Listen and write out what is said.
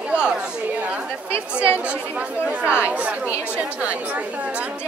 Was in the 5th century before Christ, in the ancient times. Today.